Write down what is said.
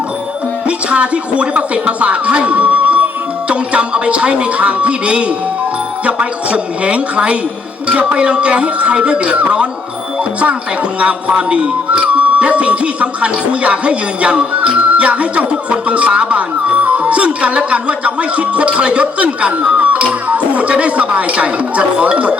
วิชาที่ครูได้ประสิทธิ์ประสาทให้ จงจำเอาไปใช้ในทางที่ดี อย่าไปข่มเหงใคร อย่าไปรังแกให้ใครได้เดือดร้อน สร้างแต่คุณงามความดี และสิ่งที่สำคัญครูอยากให้ยืนยัน อยากให้เจ้าทุกคนจงสาบาน ซึ่งกันและกันว่าจะไม่คิดคดทรยศซึ่งกัน ครูจะได้สบายใจ จะขอจด